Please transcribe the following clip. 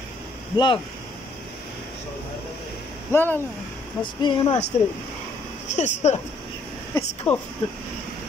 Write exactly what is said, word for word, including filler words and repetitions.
Vlog. لا لا لا، بس في أنا اشتري. It's coffee.